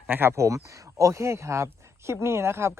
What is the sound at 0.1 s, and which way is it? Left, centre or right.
Speech, right.